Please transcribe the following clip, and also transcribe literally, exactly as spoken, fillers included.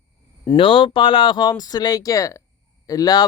New പാല ഹോംസിലേക്ക് എല്ലാ.